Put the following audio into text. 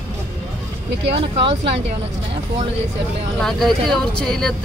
మీకు ఏమైనా కాల్స్ లాంటివి ఏమైనా వచ్చినాయా? ఫోన్లు చేసి అట్లా ఏమైనా? నాకైతే ఎవరు చేయలేదు.